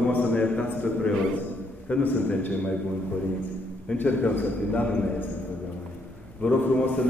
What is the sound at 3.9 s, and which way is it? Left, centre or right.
Speech, left.